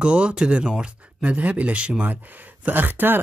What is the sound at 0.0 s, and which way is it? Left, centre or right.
Speech, centre.